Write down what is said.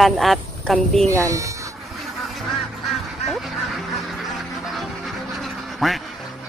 At kambingan.